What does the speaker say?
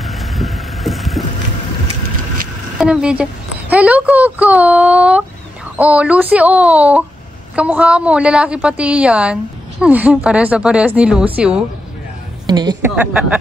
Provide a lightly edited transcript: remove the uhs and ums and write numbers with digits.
Anong video? Hello, Coco! Oh, Lucy, oh! Kamukha mo, lalaki pati yan. Parehas na parehas ni Lucy, oh. Ini.